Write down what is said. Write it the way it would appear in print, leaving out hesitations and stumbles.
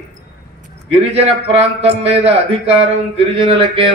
గిరిజన ప్రాంతం మీద అధికారం గిరిజనులకే.